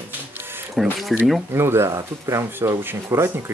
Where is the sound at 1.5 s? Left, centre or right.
Right.